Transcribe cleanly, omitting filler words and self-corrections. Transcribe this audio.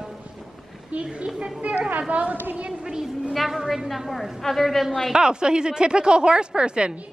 He sits there, has all opinions, but he's never ridden a horse other than like... Oh, so he's a typical horse person.